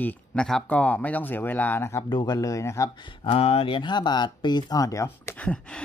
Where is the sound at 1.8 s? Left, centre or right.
Left.